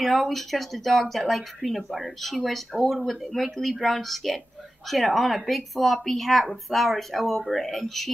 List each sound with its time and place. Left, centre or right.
0.0 s speech: centre